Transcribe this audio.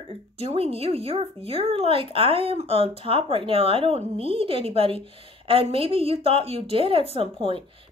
Doing you. You're like, I am on top right now. I don't need anybody. And maybe you thought you did at some point.